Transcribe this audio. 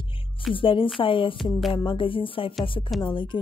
Sizlerin sayesinde Magazin Sayfası kanalı gün.